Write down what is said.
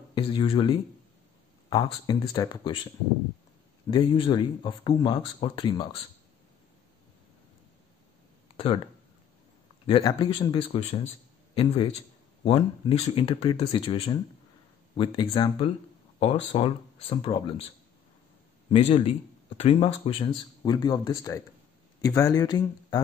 Is usually asked in this type of question. They are usually of 2 marks or 3 marks. Third, they are application-based questions in which one needs to interpret the situation with example or solve some problems. Majorly, 3 marks questions will be of this type. Evaluating a